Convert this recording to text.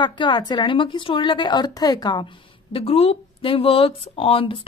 वाक्य वाचेल आणि मग ही स्टोरीला काही अर्थ आहे का? The group then works on the.